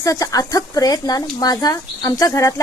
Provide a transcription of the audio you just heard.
अथक प्रयत्नान माझा आमच्या घरातला.